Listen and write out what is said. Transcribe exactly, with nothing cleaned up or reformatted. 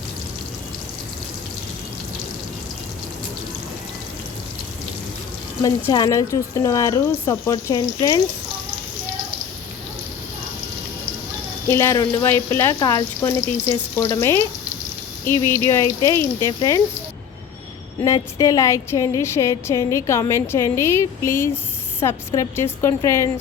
మన ఛానల్ చూస్తున్న వారు సపోర్ట్ చేయండి ఫ్రెండ్స్. ఇలా రెండు వైపులా కాల్చుకొని తీసేసుకోవడమే. ఈ వీడియో అయితే ఇంతే ఫ్రెండ్స్. నచ్చితే లైక్ చేయండి, షేర్ చేయండి, కామెంట్ చేయండి. ప్లీజ్ సబ్స్క్రైబ్ చేసుకోండి ఫ్రెండ్స్.